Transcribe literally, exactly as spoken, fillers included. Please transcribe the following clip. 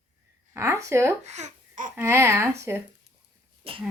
আসো, হ্যাঁ আসো।